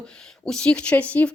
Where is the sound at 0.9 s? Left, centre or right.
Left.